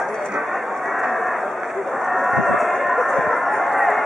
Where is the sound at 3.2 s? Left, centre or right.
Centre.